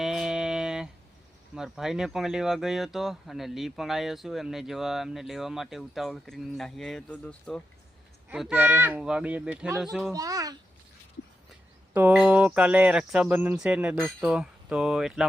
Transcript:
મારા ભાઈને પણ લેવા ગયો હતો અને લી પણ આવ્યો છું. એમને લેવા માટે ઉતાવળ કરીને નાહી આવ્યો હતો દોસ્તો. તો ત્યારે હું વાડીએ બેઠેલો છું. તો કાલે રક્ષાબંધન છે ને દોસ્તો, તો એટલા.